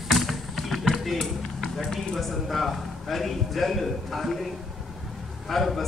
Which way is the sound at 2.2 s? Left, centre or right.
Centre.